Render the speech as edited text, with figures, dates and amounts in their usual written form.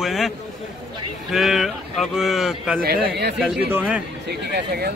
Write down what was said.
हुए हैं। फिर अब कल है, कल भी दो हैं।